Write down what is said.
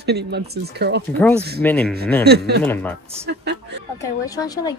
Many months is girl. Girls, many, many, many months. Okay, which one should I